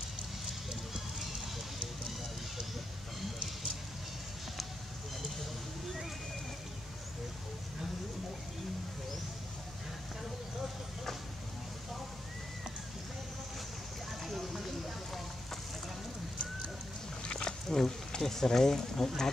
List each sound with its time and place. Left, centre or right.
0.7 s music: centre
14.2 s music: centre
17.2 s a sound: left
17.6 s wild animals: centre
18.2 s speech: centre